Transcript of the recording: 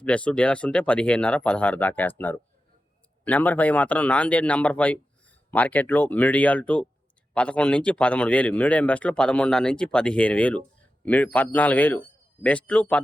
Plus deluxe ఉంటే 15.5, 16 దాకా వేస్తున్నారు. నెంబర్ 5 మాత్రం నాందేడ్ నెంబర్ 5 మార్కెట్లో మీడియాలు టు 11 నుంచి 13,000, మీడియం బెస్ట్లు 13.5 నుంచి 15,000, 14,000 బెస్ట్లు.